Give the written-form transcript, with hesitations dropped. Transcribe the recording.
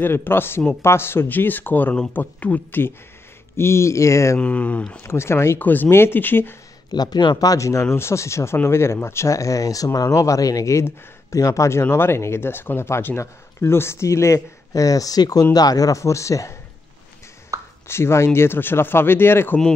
Il prossimo passo G, scorrono un po' tutti i come si chiama, i cosmetici. La prima pagina, non so se ce la fanno vedere, ma c'è insomma la nuova Renegade, prima pagina nuova Renegade, seconda pagina lo stile secondario. Ora forse ci va indietro, ce la fa vedere. Comunque.